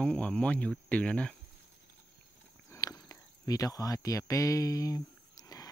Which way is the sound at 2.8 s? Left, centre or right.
Left.